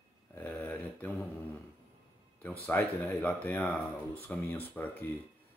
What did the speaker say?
A gente tem um site, né? E lá tem os caminhos para que